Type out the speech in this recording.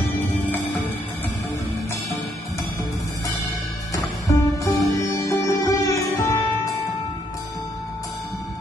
(no speech)